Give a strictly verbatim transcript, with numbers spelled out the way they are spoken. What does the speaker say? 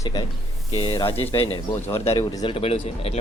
શકાય કે રાજેશભાઈને બહુ જોરદાર એવું રિઝલ્ટ મળ્યું છે એટલે.